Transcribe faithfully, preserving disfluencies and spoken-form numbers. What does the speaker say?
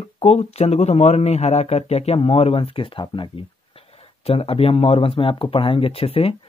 को चंद्रगुप्त मौर्य ने हरा कर क्या किया, मौर्य वंश की स्थापना की। चंद अभी हम मौर्य वंश में आपको पढ़ाएंगे अच्छे से।